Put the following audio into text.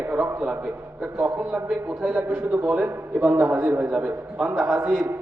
রক্ত লাগবে। কখন লাগবে, কোথায় লাগবে শুধু বলেন, এ বান্দা হাজির হয়ে যাবে। বান্দা হাজির।